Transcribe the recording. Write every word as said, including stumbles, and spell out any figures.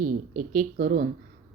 एक एक करून.